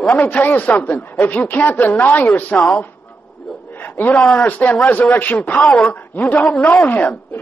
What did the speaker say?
Let me tell you something. If you can't deny yourself, you don't understand resurrection power, you don't know him.